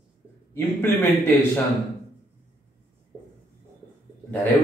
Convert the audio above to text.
Implementation. Derived.